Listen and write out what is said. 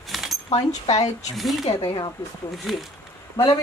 पंच patch भी कहते हैं आप इसको जी, मतलब।